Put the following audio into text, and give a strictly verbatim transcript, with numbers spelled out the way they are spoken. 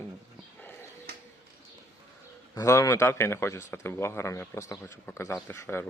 На даному етапі я не хочу стати блогером, я просто хочу показати, що я роблю.